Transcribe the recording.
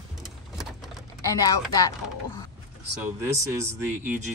And out that hole. So this is the EG.